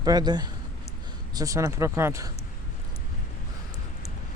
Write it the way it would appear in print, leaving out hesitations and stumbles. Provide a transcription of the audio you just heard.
Велосипеди. Це все на прокат.